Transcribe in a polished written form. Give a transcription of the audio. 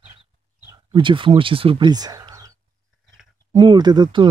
Uite ce frumos, ce surpriză. Multe de tot.